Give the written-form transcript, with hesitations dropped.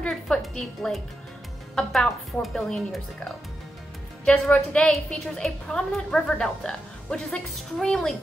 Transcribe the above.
100-foot deep lake about 4 billion years ago. Jezero today features a prominent river delta, which is extremely